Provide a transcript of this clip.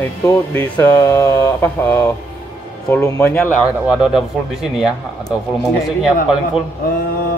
Itu di volumenya lah, ada full di sini ya, atau volume musiknya paling full.